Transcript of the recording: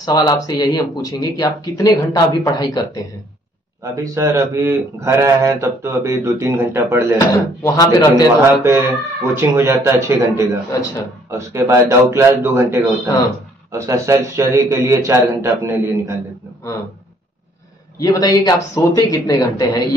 सवाल आपसे यही हम पूछेंगे कि आप कितने घंटा अभी पढ़ाई करते हैं? अभी सर, अभी घर आए हैं तब तो अभी 2-3 घंटा पढ़ ले रहे हैं। वहाँ पे रहते हैं? वहाँ पे कोचिंग हो जाता है 6 घंटे का। अच्छा। और उसके बाद डाउट क्लास 2 घंटे का होता है। और उसका सेल्फ स्टडी के लिए 4 घंटा अपने लिए निकाल लेते हैं। हाँ, ये बताइए कि आप सोते कितने घंटे हैं?